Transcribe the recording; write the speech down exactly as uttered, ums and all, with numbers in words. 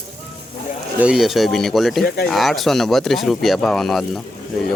જોઈ લો સોયાબીનની ક્વોલિટી, આઠસો ને બત્રીસ રૂપિયા ભાવનો આજનો, જોઈ લો.